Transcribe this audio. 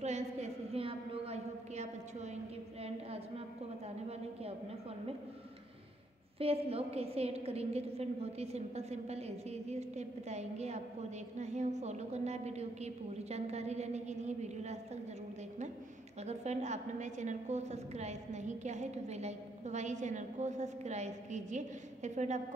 Friends, कैसे हैं आप लोग? I hope कि आप अच्छे होंगे। फ्रेंड, आज मैं आपको बताने वाले हैं कि आप अपने फ़ोन में फेस लॉक कैसे ऐड करेंगे। तो फ्रेंड, बहुत ही simple simple easy easy step बताएंगे, आपको देखना है और फॉलो करना है। वीडियो की पूरी जानकारी लेने के लिए वीडियो लास्ट तक ज़रूर देखना। अगर फ्रेंड आपने मेरे चैनल को सब्सक्राइब नहीं किया है तो बेल आइकन दबाइए, चैनल को सब्सक्राइब कीजिए। फ्रेंड आपको।